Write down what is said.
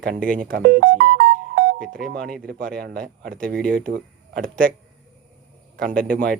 കണ്ടു കഴിഞ്ഞാൽ കമൻറ്റ് ചെയ്യുക. അപ്പോൾ ഇത്രയുമാണ് ഇതിൽ പറയാനുള്ളത്. അടുത്ത വീഡിയോ ആയിട്ട്, അടുത്ത കണ്ടൻറ്റുമായിട്ട്.